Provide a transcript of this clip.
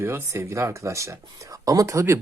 Sevgili arkadaşlar. Ama tabii.